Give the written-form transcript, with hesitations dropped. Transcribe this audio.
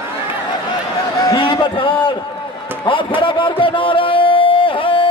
जी पठान, ہتھ کھڑا کر کے نعرۂ۔